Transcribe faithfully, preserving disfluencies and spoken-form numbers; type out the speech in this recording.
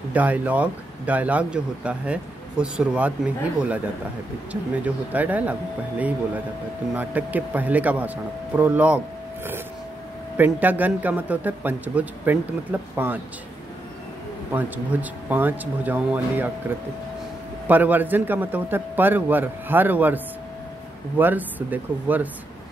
Dialogue, dialogue जो होता है वो शुरुआत में ही बोला जाता है। पिक्चर में जो होता है डायलॉग वो पहले ही बोला जाता है, तो नाटक के पहले का भाषण। प्रोलॉग। पेंटागन का मतलब होता है पंचभुज, पेंट मतलब पांच, पांच भुज, पांच भुजाओं वाली आकृति। परवर्जन का मतलब होता है पर वर, हर वर्ष, वर्ष देखो वर्ष।